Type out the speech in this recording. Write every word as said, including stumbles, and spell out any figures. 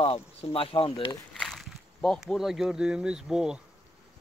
Burası məkandır. Bax, burada gördüyümüz bu.